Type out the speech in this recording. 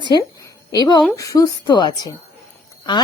এবং সুস্থ আছেন।